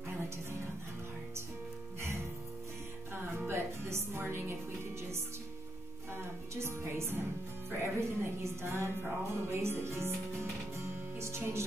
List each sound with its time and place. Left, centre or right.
2.0 s music: right
3.3 s music: right
6.2 s music: right